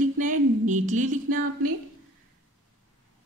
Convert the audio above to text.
लिखना है, नीटली लिखना है आपने।